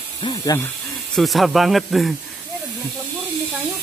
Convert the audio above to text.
Yang susah banget. Ini ada black lemur mukanya.